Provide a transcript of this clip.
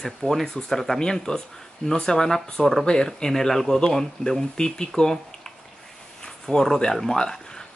Se pone sus tratamientos, no se van a absorber en el algodón de un típico forro de almohada.